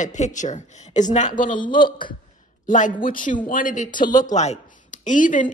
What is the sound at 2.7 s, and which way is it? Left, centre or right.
A woman's voice, left.